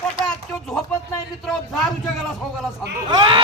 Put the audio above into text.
पोटात तो झोपत नाही मित्र, दारूच्या गला गला सांगतो.